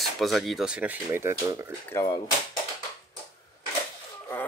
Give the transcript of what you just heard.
V pozadí, to si nevšímejte, to kraválu.